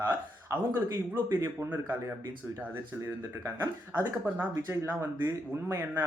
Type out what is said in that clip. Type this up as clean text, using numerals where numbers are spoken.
அவங்களுக்கு இவ்வளோ பெரிய பொண்ணு இருக்காளே அப்படின்னு சொல்லிட்டு அதிர்ச்சியில் இருந்துட்டு இருக்காங்க. அதுக்கப்புறம் தான் விஜய்லாம் வந்து உண்மை என்ன?